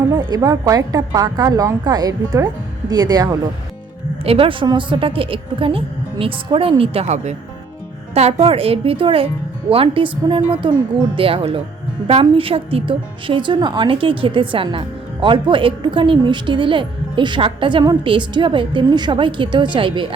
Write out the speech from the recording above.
হলো। এবার কয়েকটা পাকা লঙ্কা এর ভিতরে দিয়ে দেওয়া হলো। এবার সমস্তটাকে একটুখানি মিক্স করে নিতে হবে। তারপর এর ভিতরে 1 টিস্পুনের মতন গুড় দেওয়া হলো। ব্রাহ্মী শাক তিতো, সেই জন্য অনেকেই খেতে চান না। অল্প একটুখানি মিষ্টি দিলে এই শাকটা যেমন টেস্টি হবে, তেমনি সবাই খেতেও চাইবে।